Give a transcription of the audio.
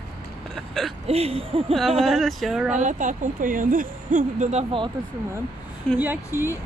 Ela tá acompanhando, dando a volta, filmando. E aqui.